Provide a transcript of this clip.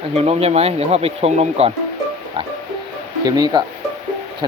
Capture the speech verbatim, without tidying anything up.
หิวนมใช่ไหมเดี๋ยวพ่อไปชงนมก่อน ไป คลิปนี้ก็